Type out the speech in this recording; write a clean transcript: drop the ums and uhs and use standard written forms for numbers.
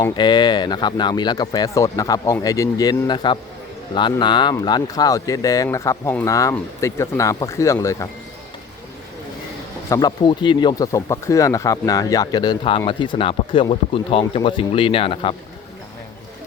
องแอร์นะครับนะมีร้านกาแฟสดนะครับห้องแอร์เย็นๆนะครับ ร้านน้ำร้านข้าวเจ๊แดงนะครับ ห้องน้ำติดกับสนามพระเครื่องเลยครับ สำหรับผู้ที่นิยมสะสมพระเครื่องนะครับนะอยากจะเดินทางมาที่สนามพระเครื่องวัดพิกุลทองจังหวัดสิงห์บุรีเนี่ยนะครับ